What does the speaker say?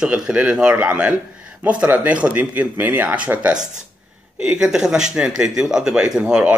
خلال نهار العمل، مفترض ناخذ يمكن 8 10 test، هي كانت تاخذنا 2 3 وتقضي بقية النهار.